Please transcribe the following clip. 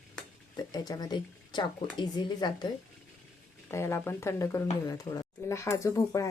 तर याच्यामध्ये चाकू इझिली जातोय. तर याला आपण थंड करून घेऊया थोडा. आपल्याला हा जो भोपळा.